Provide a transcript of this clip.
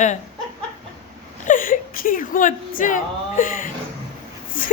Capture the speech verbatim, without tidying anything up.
কি করছে?